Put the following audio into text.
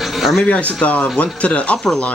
Or maybe I went to the upper line.